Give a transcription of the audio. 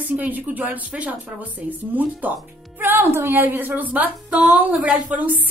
Assim que eu indico de olhos fechados pra vocês. Muito top. Pronto, minha vida, foram os batons. Na verdade, foram